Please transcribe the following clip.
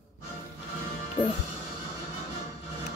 Bruh.